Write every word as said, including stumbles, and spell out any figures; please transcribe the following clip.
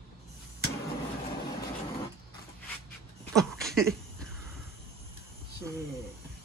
Okay. Shit.